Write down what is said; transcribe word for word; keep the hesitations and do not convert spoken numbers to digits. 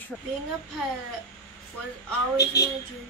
Being a pilot was always my dream.